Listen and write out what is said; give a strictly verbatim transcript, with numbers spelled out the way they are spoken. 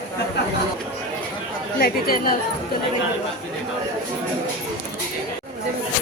लाईटीच्या याला कलर आहे हिरवा.